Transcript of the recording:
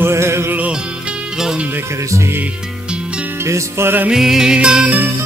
Pueblo donde crecí es para mí.